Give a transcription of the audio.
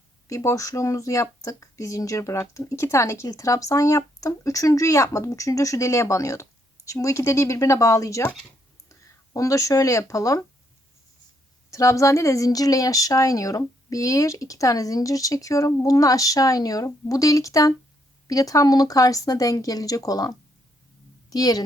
Bir boşluğumuzu yaptık. Bir zincir bıraktım. İki tane ikili trabzan yaptım. Üçüncüyü yapmadım. Üçüncü şu deliğe banıyordum. Şimdi bu iki deliği birbirine bağlayacağım. Onu da şöyle yapalım. Trabzan değil de zincirle aşağı iniyorum. Bir, iki tane zincir çekiyorum. Bununla aşağı iniyorum. Bu delikten bir de tam bunun karşısına denk gelecek olan diğerini.